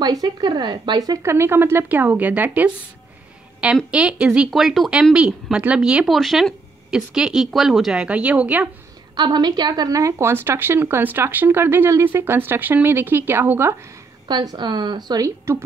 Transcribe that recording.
Bisect कर रहा है। बाइसेक्ट करने का मतलब क्या हो गया, that is MA is equal to MB, मतलब ये पोर्शन इसके इक्वल हो जाएगा। ये हो गया। अब हमें क्या करना है, कंस्ट्रक्शन कर दें जल्दी से। कंस्ट्रक्शन में देखिए क्या होगा, सॉरी टू।